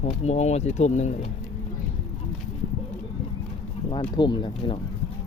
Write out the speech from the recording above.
6 โมง ว่าสิทุ่มหนึ่งแล้ว ประมาณทุ่มแล้วพี่น้อง